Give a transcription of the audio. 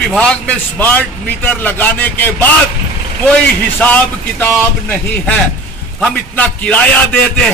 विभाग में smart meter लगाने के बाद कोई हिसाब किताब नहीं है। हम इतना किराया देते।